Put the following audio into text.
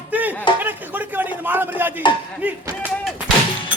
எனக்கு கொடுக்க வேண்டியது மான மரியாதை நீ.